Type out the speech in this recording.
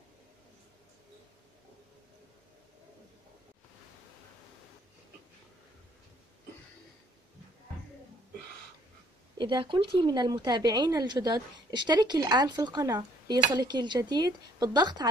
إذا كنت من المتابعين الجدد اشتركي الآن في القناة ليصلك الجديد بالضغط.